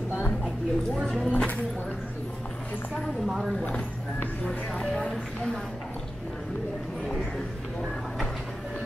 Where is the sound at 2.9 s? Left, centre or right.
Centre.